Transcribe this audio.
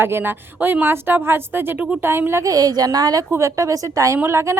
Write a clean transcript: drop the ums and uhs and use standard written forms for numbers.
লাগে না। ওই মাছটা ভাজতে যেটুকু টাইম লাগে এই যা, নাহলে খুব একটা বেশি টাইমও লাগে না।